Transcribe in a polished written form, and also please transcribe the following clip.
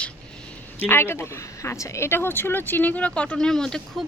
আরেকটা, আচ্ছা, এটা হচ্ছিল চিনিগুড়া কটনের মধ্যে, খুব।